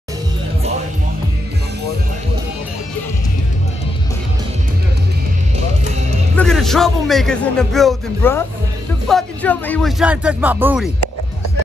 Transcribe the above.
Look at the troublemakers in the building, bruh. The fucking trouble. He was trying to touch my booty.